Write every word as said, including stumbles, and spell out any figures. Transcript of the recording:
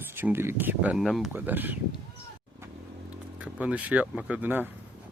Şimdilik benden bu kadar. Kapanışı yapmak adına.